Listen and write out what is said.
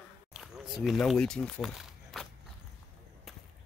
So we're now waiting for.